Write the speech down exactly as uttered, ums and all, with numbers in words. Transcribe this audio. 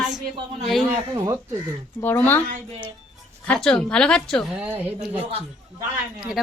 এই এখন হচ্ছে তো। বড় মা খাচ্ছ, ভালো খাচ্ছ? হ্যাঁ, হেভি খাচ্ছি। এটা।